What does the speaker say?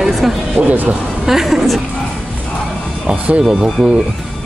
ですか。 OK ですか。あ、そういえば僕。